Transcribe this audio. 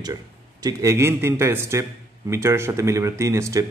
ঠিক এগেইন তিনটা স্টেপ, মিটারের সাথে মিলিমিটার 3 স্টেপ।